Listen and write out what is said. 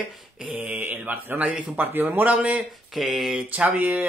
El Barcelona ayer hizo un partido memorable, que Xavi